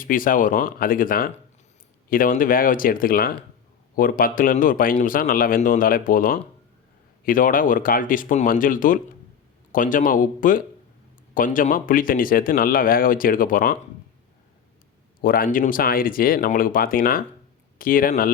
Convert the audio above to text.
பீஸாக வரும். அதுக்கு தான் இதை வந்து வேக வச்சு எடுத்துக்கலாம். ஒரு 10லேருந்து ஒரு 15 நிமிஷம் நல்லா வெந்து வந்தாலே போதும். இதோட ஒரு 1/4 டீஸ்பூன் மஞ்சள் தூள், கொஞ்சமாக உப்பு, கொஞ்சமாக புளி தண்ணி சேர்த்து நல்லா வேக வச்சு எடுக்க போகிறோம். ஒரு 5 நிமிஷம் ஆயிடுச்சு. நம்மளுக்கு பார்த்திங்கன்னா கீரை நல்லா.